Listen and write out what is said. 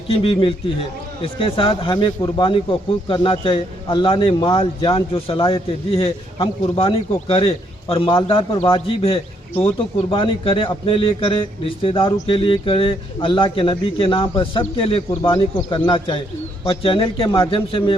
की भी मिलती है। इसके साथ हमें कुर्बानी को खुद करना चाहिए। अल्लाह ने माल जान जो सलाहियतें दी है, हम कुर्बानी को करें और मालदार पर वाजिब है तो वो तो कुर्बानी करे, अपने लिए करे, रिश्तेदारों के लिए करे, अल्लाह के नबी के नाम पर सबके लिए कुर्बानी को करना चाहिए। और चैनल के माध्यम से मैं।